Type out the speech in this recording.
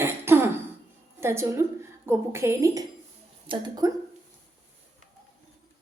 তা চলুন গপু খেয়ে নিক ততক্ষণ।